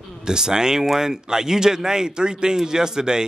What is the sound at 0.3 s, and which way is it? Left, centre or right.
Speech, right.